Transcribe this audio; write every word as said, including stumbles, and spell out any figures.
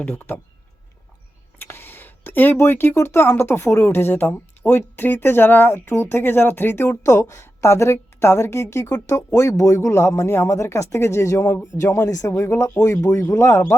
ঢুকতাম। তো এই বই কী করতো, আমরা তো ফোরে উঠে যেতাম। ওই থ্রিতে যারা, টু থেকে যারা থ্রিতে উঠতো, তাদের তাদেরকে কী করতো, ওই বইগুলা, মানে আমাদের কাছ থেকে যে জমা জমা নিছে বইগুলা, ওই বইগুলা আবার।